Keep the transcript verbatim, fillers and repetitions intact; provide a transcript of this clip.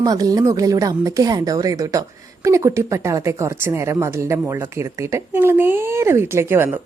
മതിലിന് മുകളിലൂടെ അമ്മയ്ക്ക് ഹാൻഡ് ഓവർ ചെയ്തു കേട്ടോ. പിന്നെ കുട്ടി പട്ടാളത്തെ കുറച്ചു നേരം മതിലിന്റെ മുകളിലൊക്കെ ഇരുത്തിയിട്ട് ഞങ്ങൾ നേരെ വീട്ടിലേക്ക് വന്നു.